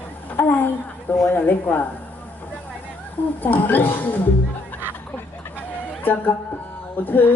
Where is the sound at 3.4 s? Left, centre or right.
Left.